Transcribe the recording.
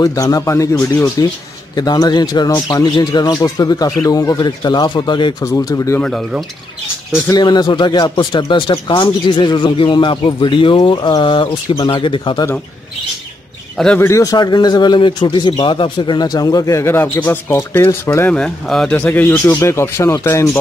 कोई दाना पानी की वीडियो होती है कि दाना चेंज करना हो, पानी चेंज करना हो, तो उस पर भी काफ़ी लोगों को फिर इख्तलाफ होता कि एक फजूल सी वीडियो में डाल रहा हूँ। तो इसलिए मैंने सोचा कि आपको step by step काम की चीज़ें जो होंगी वो मैं आपको वीडियो उसकी बना के दिखाता जाऊँ। अच्छा, वीडियो स्टार्ट करने से पहले मैं एक छोटी सी बात आपसे करना चाहूँगा कि अगर आपके पास कॉकटेल्स पड़े हैं, जैसा कि यूट्यूब में एक ऑप्शन होता है।